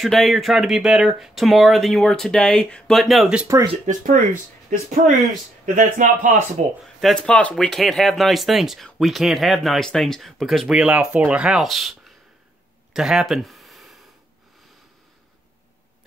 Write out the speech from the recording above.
Yesterday or try to be better tomorrow than you were today. But no, this proves it. This proves that that's not possible. That's possible. We can't have nice things. We can't have nice things because we allow Fuller House to happen.